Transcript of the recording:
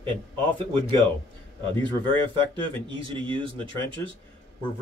and off it would go. These were very effective and easy to use in the trenches. Were